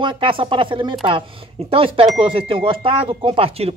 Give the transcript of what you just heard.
Uma caça para se alimentar. Então espero que vocês tenham gostado. Compartilhe.